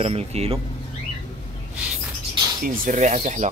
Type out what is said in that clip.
درهم الكيلو. كاين الزريعه كحلة.